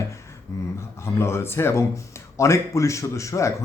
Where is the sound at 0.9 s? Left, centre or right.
Left.